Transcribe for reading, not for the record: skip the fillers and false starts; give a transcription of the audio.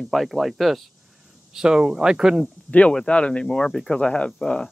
Bike like this. So I couldn't deal with that anymore because I have